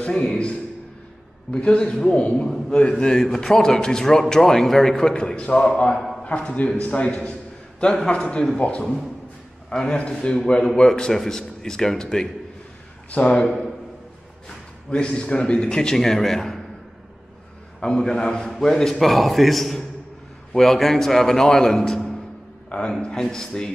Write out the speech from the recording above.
Thing is, because it's warm, the product is drying very quickly, so I have to do it in stages. Don't have to do the bottom, I only have to do where the work surface is going to be. So this is going to be the kitchen area, and we're going to have, where this bath is, we are going to have an island, and hence the